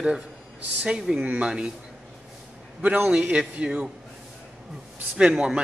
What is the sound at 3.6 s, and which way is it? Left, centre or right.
Speech, right.